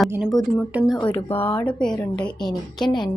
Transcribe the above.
ഇങ്ങനെ ബുദ്ധിമുട്ടുന്ന ഒരുപാട് പേരുണ്ട്. എനിക്ക് തന്നെ.